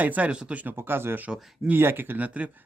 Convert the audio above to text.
І цар остаточно показує, що ніяких альтернатив.